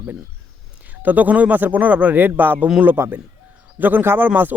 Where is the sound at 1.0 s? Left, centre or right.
Right.